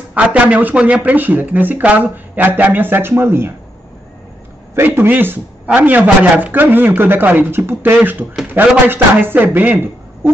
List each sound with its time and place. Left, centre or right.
0.1 s speech: centre
4.7 s speech: right